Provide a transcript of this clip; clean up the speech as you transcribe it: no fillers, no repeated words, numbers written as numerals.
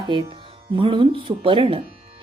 आहेत, म्हणून सुपर्ण.